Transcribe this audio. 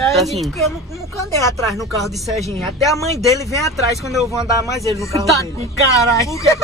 Tá assim. Porque eu nunca andei atrás no carro de Serginho. Até a mãe dele vem atrás quando eu vou andar mais ele no carro dele. Com caralho. Por quê?